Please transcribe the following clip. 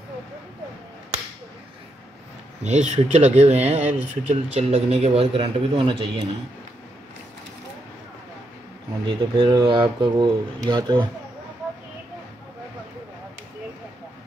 नहीं, स्विच लगे हुए हैं, स्विच चल लगने के बाद करंट भी तो आना चाहिए ना। हाँ जी, तो फिर आपका वो या तो।